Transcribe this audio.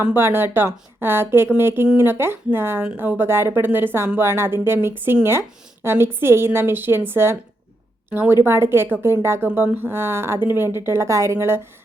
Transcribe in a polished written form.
സംഭവമാണ് കേട്ടോ. കേക്ക് മേക്കിങ്ങിനൊക്കെ ഉപകാരപ്പെടുന്നൊരു സംഭവമാണ്. അതിന്റെ മിക്സ് ചെയ്യുന്ന മെഷീൻസ്, ഒരുപാട് കേക്കൊക്കെ ഉണ്ടാക്കുമ്പം അതിന് വേണ്ടിയിട്ടുള്ള കാര്യങ്ങൾ.